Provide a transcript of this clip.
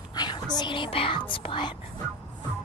I don't see any bats, but.